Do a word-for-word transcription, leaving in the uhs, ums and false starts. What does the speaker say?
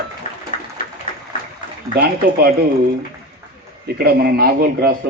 దానితో పాటు ఇక్కడ మన నాగోల్ క్రాస్.